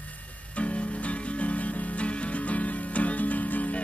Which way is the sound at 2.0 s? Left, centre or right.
Left.